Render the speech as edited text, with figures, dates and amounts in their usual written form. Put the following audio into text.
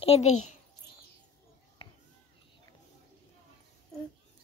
ये दे।